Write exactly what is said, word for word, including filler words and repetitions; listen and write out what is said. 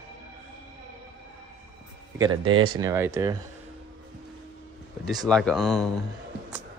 You got a dash in it right there. But this is like a um.